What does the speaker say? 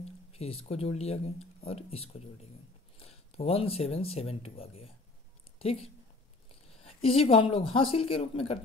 फिर इसको जोड़ लिया गया और इसको जोड़ लिया गया, तो 1772 आ गया। ठीक, इसी को हम लोग हासिल के रूप में करते।